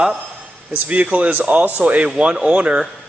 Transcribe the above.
This vehicle is also a one owner.